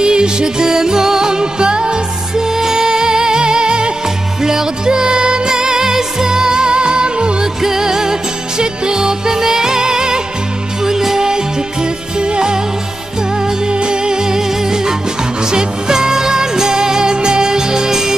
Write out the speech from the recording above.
De mon passé, fleur de mes amours que j'ai trop aimé, vous n'êtes que fleur fanée. J'ai fermé mes